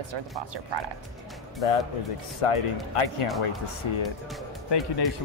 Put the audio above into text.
Or the Foster product. That is exciting. I can't wait to see it. Thank you, Nation.